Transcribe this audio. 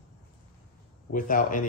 without any